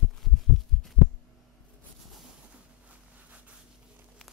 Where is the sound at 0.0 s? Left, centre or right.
Left.